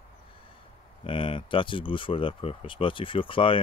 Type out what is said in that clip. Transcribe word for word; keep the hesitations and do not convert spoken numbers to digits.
Uh, that is good for that purpose. But if your client